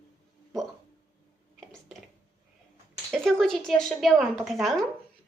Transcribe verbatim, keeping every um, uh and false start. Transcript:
Во, хемстер. Если хочете, щоб я вам показала,